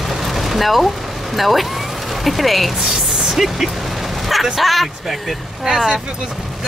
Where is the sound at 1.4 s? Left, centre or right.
Centre.